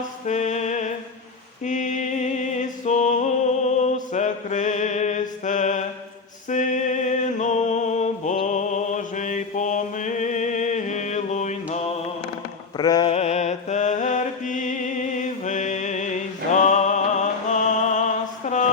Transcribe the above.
Ісусе Христе, Сину Божий, помилуй нас. Претерпівий за нас.